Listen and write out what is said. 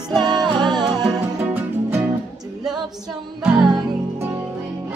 Like to love somebody.